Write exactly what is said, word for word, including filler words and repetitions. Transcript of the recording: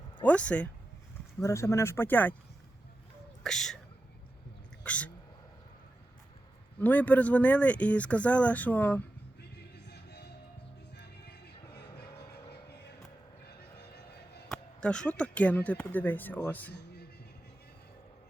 Оси? Зараз ще мене шпатять. Кш. Кш. Ну і перезвонили і сказала, що. Та що таке? Ну ти подивися, оси.